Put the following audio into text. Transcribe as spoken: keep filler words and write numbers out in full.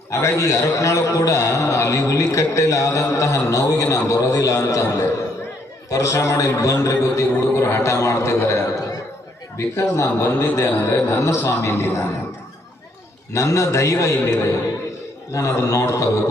ಹಾಗಾಗಿ ಅರಪನಾಳು ಕೂಡ ಅಲ್ಲಿ ಹುಲಿಕಟ್ಟೆಲಿ ಆದಂತಹ ನೋವಿಗೆ ನಾನು ಬರೋದಿಲ್ಲ ಅಂತ ಅಂದೆ. ಪರಶುರಾಮಣ್ಣ ಇಲ್ಲಿ ಬನ್ರಿ ಗೊತ್ತಿ, ಹುಡುಗರು ಹಠ ಮಾಡ್ತಿದ್ದಾರೆ ಅಂತ. Because ನಾನು ಬಂದಿದ್ದೆ ಅಂದರೆ ನನ್ನ ಸ್ವಾಮಿ ಇಲ್ಲಿದ್ದಾನೆ ಅಂತ, ನನ್ನ ದೈವ ಇಲ್ಲಿದೆ, ನಾನು ಅದನ್ನ ನೋಡ್ಕೋಬೇಕು.